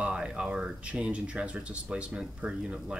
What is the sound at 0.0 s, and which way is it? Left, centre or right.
Speech, centre.